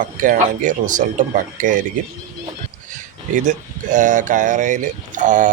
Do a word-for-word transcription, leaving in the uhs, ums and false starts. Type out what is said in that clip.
പക്കയാണെങ്കിൽ റിസൾട്ടും പക്കയായിരിക്കും. ഇത് കയറയിൽ.